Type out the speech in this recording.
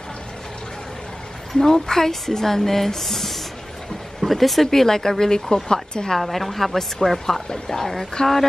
No prices on this. But this would be like a really cool pot to have. I don't have a square pot like that. Terracotta.